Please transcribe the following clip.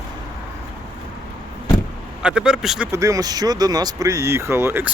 А тепер пішли подивимося, що до нас приїхало.